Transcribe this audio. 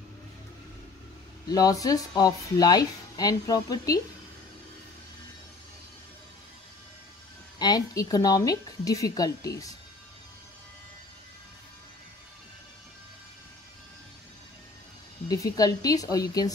Losses of life and property and economic difficulties. Difficulties, or you can